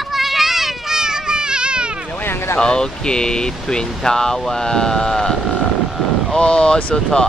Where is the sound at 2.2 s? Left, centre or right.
Left.